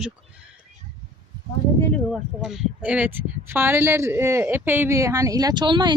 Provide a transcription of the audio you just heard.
Fare deliği var soğanın. Evet, fareler epey bir hani ilaç olmayınca.